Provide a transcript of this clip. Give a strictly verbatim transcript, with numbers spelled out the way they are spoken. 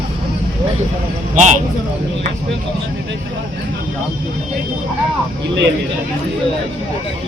ಇಲ್ಲ ಇಲ್ಲ.